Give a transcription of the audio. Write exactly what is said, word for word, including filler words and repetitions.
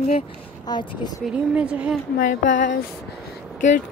आज की इस वीडियो में जो है हमारे पास किड।